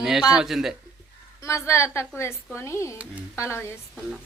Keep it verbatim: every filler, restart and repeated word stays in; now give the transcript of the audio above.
నీ ఇష్టం వచ్చిందే. మసాలా తక్కువ వేసుకొని పలావ్ చేసుకుందాం.